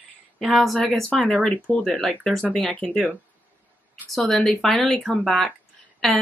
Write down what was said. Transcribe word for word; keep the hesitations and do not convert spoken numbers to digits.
And I was like, it's fine. They already pulled it. Like, there's nothing I can do. So then they finally come back.